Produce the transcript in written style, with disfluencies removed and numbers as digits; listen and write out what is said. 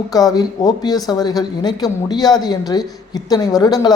அதிமுகவில் ஓபிஎஸ் அவர்கள் இணைக்க முடியாது என்று இத்தனை வருடங்களாக.